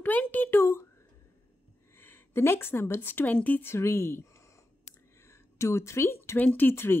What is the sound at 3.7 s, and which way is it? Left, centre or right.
Speech, left.